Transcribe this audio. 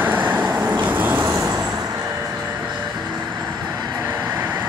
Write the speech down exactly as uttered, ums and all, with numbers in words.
Ini.